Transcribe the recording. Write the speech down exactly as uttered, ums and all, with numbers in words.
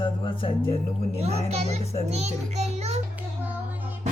చదువు సజ్జ నువ్వు నీ నాయన బట్టి చదివించు.